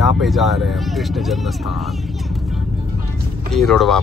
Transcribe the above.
यहाँ पे जा रहे हैं हम कृष्ण जन्म स्थान। ये रोड वहाँ।